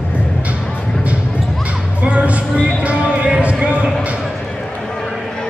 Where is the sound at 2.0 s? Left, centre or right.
Right.